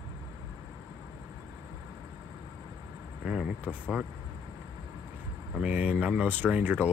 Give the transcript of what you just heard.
Damn, what the fuck? I mean, I'm no stranger to